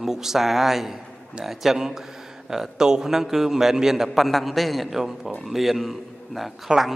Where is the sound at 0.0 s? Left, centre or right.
Centre.